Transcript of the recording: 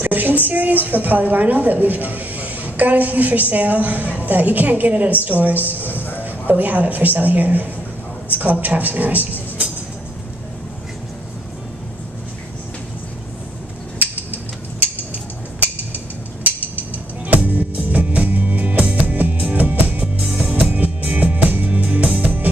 Subscription series for polyvinyl that we've got a few for sale that you can't get it at stores, but we have it for sale here. It's called Trap Snares.